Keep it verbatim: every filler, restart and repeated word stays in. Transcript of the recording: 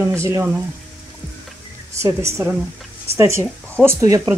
Зеленая с этой стороны. Кстати, хосту я продаю.